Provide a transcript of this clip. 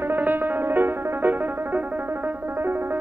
(no speech)